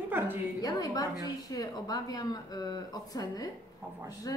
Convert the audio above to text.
Najbardziej Ja najbardziej się obawiam oceny, O właśnie. Że